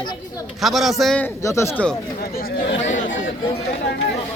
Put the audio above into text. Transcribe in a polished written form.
খাবার আছে যথেষ্ট।